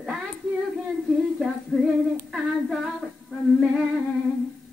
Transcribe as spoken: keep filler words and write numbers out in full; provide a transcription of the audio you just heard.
Like you can take your pretty eyes away from me.